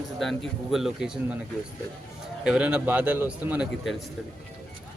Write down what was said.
దానికి Google location మనకి వస్తుంది. ఎవరైనా బాధలు వస్తే మనకి తెలుస్తుంది.